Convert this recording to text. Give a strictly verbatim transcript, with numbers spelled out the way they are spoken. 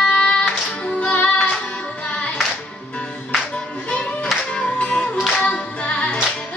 Alive.